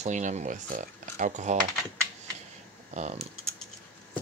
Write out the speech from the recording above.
Clean them with alcohol.